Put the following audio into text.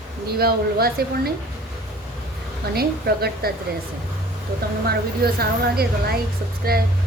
દીવા ઓલવાશે પણ નહીં અને પ્રગટતા જ રહેશે. તો તમને મારો વિડીયો સારો લાગે તો લાઈક, સબસ્ક્રાઈબ.